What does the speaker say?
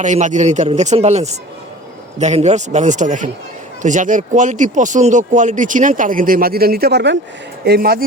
এই মাদিটা নিতে পারবেন। দেখছেন ব্যালেন্স, দেখেন ভিউয়ার্স, ব্যালেন্সটা দেখেন। তো যাদের কোয়ালিটি পছন্দ, কোয়ালিটি চিনেন, তারা কিন্তু এই মাদিটা নিতে পারবেন। এই মাদি।